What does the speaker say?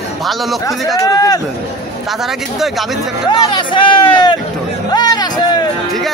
ভালো লোক খুঁজে গরু কিনবেন। তাছাড়া কিন্তু ওই গাভীর সেক্টরটা ঠিক আছে।